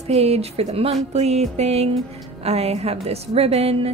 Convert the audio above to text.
Page for the monthly thing. I have this ribbon.